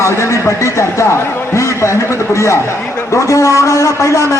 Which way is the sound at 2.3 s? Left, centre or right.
Left.